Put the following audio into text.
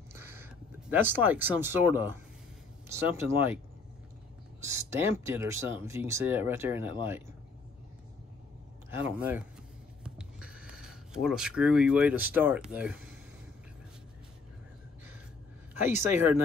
That's like some sort of something like stamped it or something, if you can see that right there in that light. I don't know. What a screwy way to start, though. How you say her name?